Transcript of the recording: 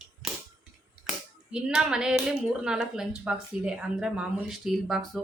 ಇನ್ನು ಮನೆಯಲ್ಲಿ 3-4 lunch box ಇದೆ, ಅಂದರೆ ಮಾಮೂಲಿ ಸ್ಟೀಲ್ ಬಾಕ್ಸು.